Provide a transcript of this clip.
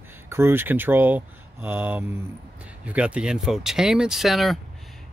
Cruise control. You've got the infotainment center.